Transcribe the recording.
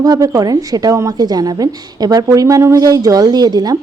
ভাবে করেন সেটাও আমাকে জানাবেন। এবার পরিমাণ অনুযায়ী জল দিয়ে দিলাম।